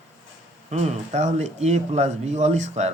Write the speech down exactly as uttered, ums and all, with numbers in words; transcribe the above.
হুম তাহলে A plus B all square.